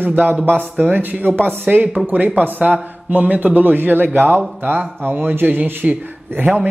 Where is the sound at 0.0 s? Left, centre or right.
Right.